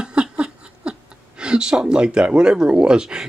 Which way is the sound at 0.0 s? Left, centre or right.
Centre.